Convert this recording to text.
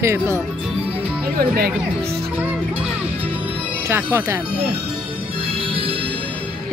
Purple. I got a Megaboost. Jackpot then. Yeah.